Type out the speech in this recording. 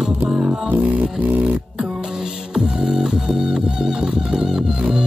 My outfit, a wish.